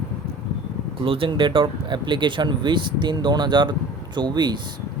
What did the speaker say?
Closing date of application 20/3/2024.